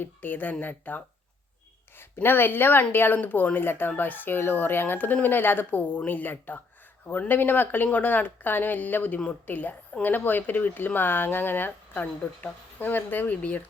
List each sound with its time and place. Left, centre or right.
0.0 s speech: left